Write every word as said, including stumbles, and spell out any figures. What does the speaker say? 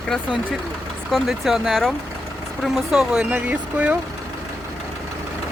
Красунчик з кондиціонером, з примусовою навіскою.